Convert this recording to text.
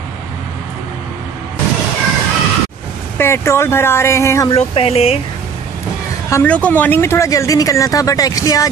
Petrol भरा रहे हैं हम लोग। पहले हम लोग को मॉर्निंग में थोड़ा जल्दी निकलना था, बट एक्चुअली आज।